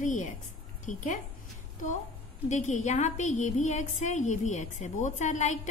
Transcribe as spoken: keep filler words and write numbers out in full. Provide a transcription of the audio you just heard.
Three x, ठीक है। तो देखिए यहाँ पे ये भी x है, ये भी x है, बहुत सारे लाइक।